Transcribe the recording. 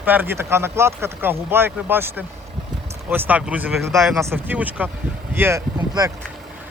Спереді така накладка, така губа, як ви бачите. Ось так, друзі, виглядає у нас автівочка. Є комплект.